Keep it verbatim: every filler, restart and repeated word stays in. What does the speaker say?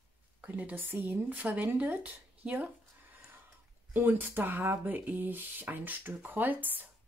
Könnt ihr das sehen? Verwendet hier. Und da habe ich ein Stück Holz.